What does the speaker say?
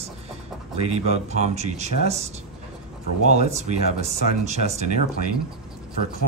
Ladybug palm tree chest. For wallets, we have a sun chest and airplane. For